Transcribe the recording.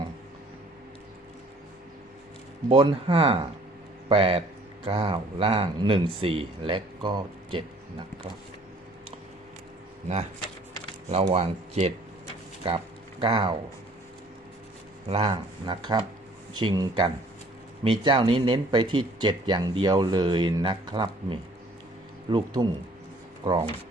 บน 5 8 9 ล่าง 1 4 และก็ 7 นะครับ นะ ระหว่าง 7 กับ 9 ล่างนะครับ ชิงกัน มีเจ้านี้เน้นไปที่ 7 อย่างเดียวเลยนะครับมี ลูกทุ่ง กรอง